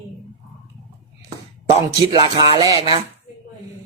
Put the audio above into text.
ต้องคิดราคาแรกนะ 11,000